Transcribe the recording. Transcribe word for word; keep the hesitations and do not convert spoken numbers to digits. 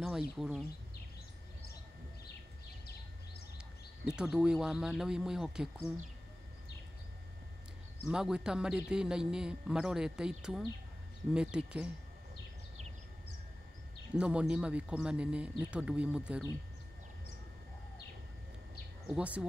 Na wa igũrũ, nĩ tondũ wĩ wa ma na wĩ mwĩhokeku. Magwĩta marĩ thĩna-inĩ marorete itu metĩke, no monie mawĩko manene nĩ tondũ wĩ mũtheru. Ũgoci.